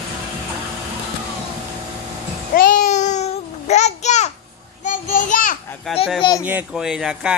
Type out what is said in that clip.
Acá está el muñeco, acá.